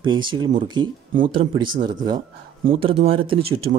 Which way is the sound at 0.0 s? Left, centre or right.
Centre.